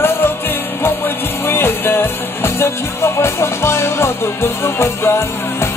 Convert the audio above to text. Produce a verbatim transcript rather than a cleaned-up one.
เราจริงคงไม่ทิ้งไว้อย่างนั้นจะคิดมากไปทำไมเราทุกคนก็เหมือนกัน